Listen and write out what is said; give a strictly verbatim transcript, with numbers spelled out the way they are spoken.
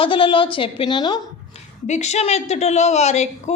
బోధలలో చెప్పినను భిక్షమెత్తుటలో వారెక్కువ.